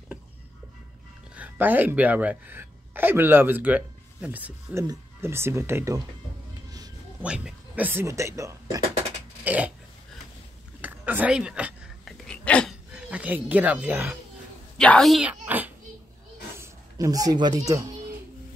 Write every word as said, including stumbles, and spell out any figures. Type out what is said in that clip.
But Haven be all right. Haven love is great. Let me see. Let me let me see what they do. Wait a minute. Let's see what they do. Yeah. Haven, I can't, I can't get up, y'all. Y'all here? Let me see what he do.